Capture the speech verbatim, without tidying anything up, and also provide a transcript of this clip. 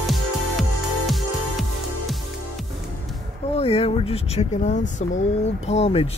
Oh yeah, we're just checking on some old palmage.